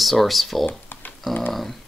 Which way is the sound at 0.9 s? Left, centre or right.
Left.